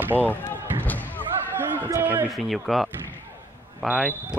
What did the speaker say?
Ball. It'll take everything you've got. Bye.